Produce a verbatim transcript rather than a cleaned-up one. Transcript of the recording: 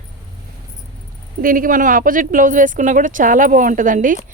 దీనికి మనం opposite blouse వేసుకున్నా కూడా చాలా బాగుంటుందండి.